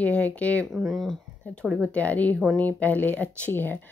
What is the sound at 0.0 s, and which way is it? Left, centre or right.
Speech, centre.